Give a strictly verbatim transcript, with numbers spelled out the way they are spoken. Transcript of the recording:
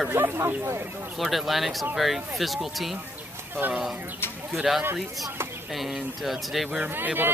Florida Atlantic's a very physical team, uh, good athletes, and uh, today we were able to.